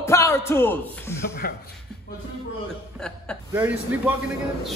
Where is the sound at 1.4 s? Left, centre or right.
Left.